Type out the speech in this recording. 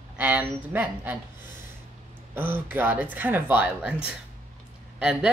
And men, and oh god, it's kind of violent. And then